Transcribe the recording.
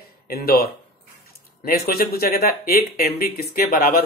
Indore. Next question पूछा गया था, 1 MB किसके बराबर